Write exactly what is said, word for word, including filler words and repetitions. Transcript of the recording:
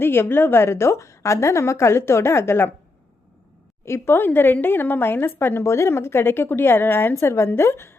எவ்வளோ வருதோ அதுதான் நம்ம கழுத்தோட அகலம். இப்போ இந்த ரெண்டையும் நம்ம மைனஸ் பண்ணும்போது நமக்கு கிடைக்கக்கூடிய ஆன்சர் வந்து.